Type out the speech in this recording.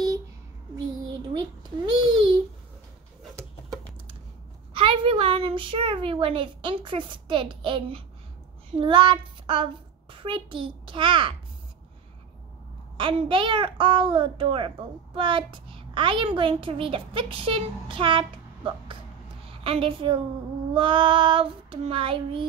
Read with me. Hi everyone, I'm sure everyone is interested in lots of pretty cats. And they are all adorable, but I am going to read a fiction cat book. And if you loved my